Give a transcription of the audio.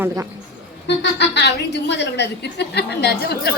அப்படின்னு சும்மா சொல்லக்கூடாது, நிஜமா.